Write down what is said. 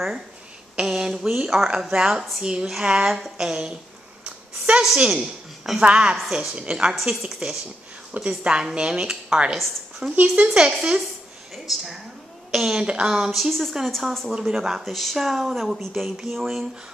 And we are about to have a session, a vibe session, an artistic session with this dynamic artist from Houston, Texas. H-Town. And she's just going to tell us a little bit about the show that will be debuting.